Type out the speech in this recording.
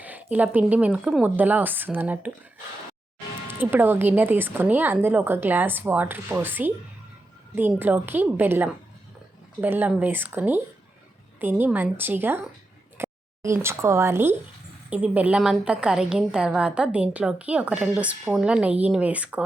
ఇలా పిండి మనకు ముద్దలా వస్తుంది అన్నట్టు. ఇప్పుడు ఒక గిన్నె తీసుకుని అందులో ఒక గ్లాస్ వాటర్ పోసి దీంట్లోకి బెల్లం వేసుకుని దీన్ని మంచిగా కరిగించుకోవాలి. ఇది బెల్లం అంతా కరిగిన తర్వాత దీంట్లోకి ఒక 2 స్పూన్ల నెయ్యిని వేసుకోవాలి.